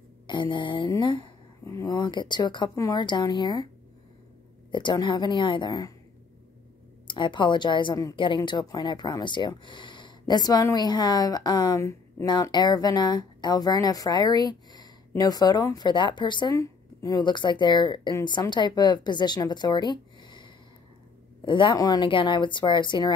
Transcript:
And then we'll get to a couple more down here that don't have any either. I apologize, I'm getting to a point, I promise you. This one we have Mount Alverna Friary. No photo for that person who looks like they're in some type of position of authority. That one, again, I would swear I've seen her.